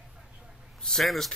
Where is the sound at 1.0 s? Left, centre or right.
Centre.